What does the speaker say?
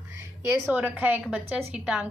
ये सो रखा है एक बच्चा, इसकी टांग।